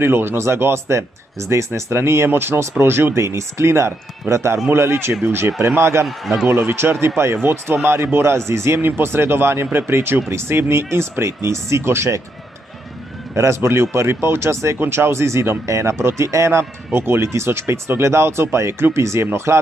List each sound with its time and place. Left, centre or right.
0.0 s a man's voice: right
5.8 s a man's voice: right
6.0 s speech: centre
6.4 s a man's voice: right
13.3 s a man's voice: right